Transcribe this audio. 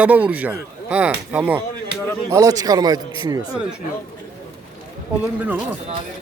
Araba vuracağım. Ha tamam. Ala çıkarmayı düşünüyorsun. Öyle düşünüyorum. Olur mu bilmem ama.